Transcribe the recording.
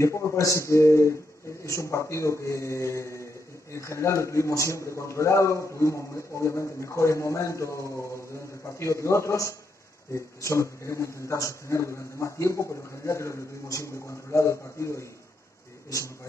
Después me parece que es un partido que en general lo tuvimos siempre controlado, tuvimos obviamente mejores momentos durante el partido que otros, que son los que queremos intentar sostener durante más tiempo, pero en general creo que lo tuvimos siempre controlado el partido y eso me parece.